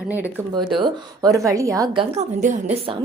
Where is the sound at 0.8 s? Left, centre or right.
Right.